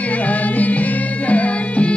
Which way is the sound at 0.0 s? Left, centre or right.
Left.